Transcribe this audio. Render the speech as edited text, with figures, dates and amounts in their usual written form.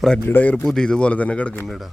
Front tyre പുതിയതുപോലെ തന്നെ കിടക്കുന്നുണ്ട്.